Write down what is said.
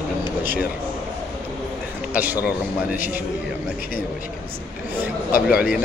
المباشر نقشروا الرمانه شي شوية، ما كاين مشكل، قبلوا علينا.